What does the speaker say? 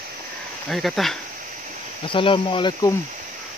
Akhir kata, Assalamualaikum.